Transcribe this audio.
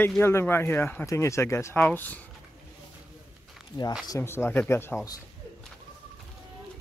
Big building right here. I think it's a guest house. Yeah, seems like a guest house.